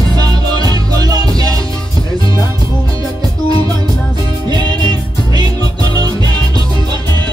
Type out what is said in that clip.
Sabor a Colombia. Esta cumbia que tú bailas tiene ritmo colombiano.